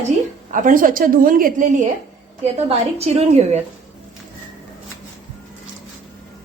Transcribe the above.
भाजी आपण स्वच्छ धुवून घेतलेली आहे, ती आता बारीक चिरून घेऊयात.